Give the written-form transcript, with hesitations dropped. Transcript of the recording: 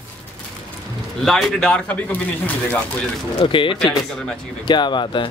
Light dark सभी combination मिलेगा आपको। ये देखो। ओके, ठीक है। कलर मैचिंग देखो। क्या बात है।